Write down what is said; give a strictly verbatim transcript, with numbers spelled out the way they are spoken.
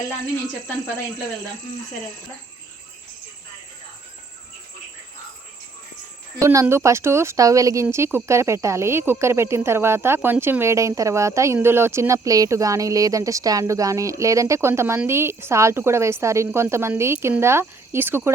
బెల్లాన్ని నేను చెప్తాను, పద ఇంట్లో వెళ్దాం. సరే. నందు ఫస్ట్ స్టవ్ వెలిగించి కుక్కర్ పెట్టాలి. కుక్కర్ పెట్టిన తర్వాత కొంచెం వేడైన తర్వాత ఇందులో చిన్న ప్లేటు కానీ, లేదంటే స్టాండ్ కానీ, లేదంటే కొంతమంది సాల్ట్ కూడా వేస్తారు, ఇంకొంతమంది కింద ఇసుక కూడా.